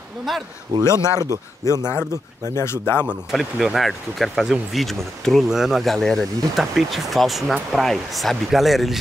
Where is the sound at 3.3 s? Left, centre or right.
Centre.